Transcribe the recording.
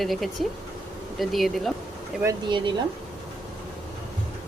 রেখেছি, এটা দিয়ে দিলাম। এবার দিয়ে দিলাম।